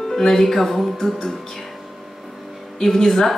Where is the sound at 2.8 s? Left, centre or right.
Centre.